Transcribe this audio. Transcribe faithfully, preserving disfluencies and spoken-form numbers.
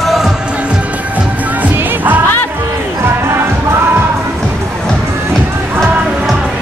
Sì?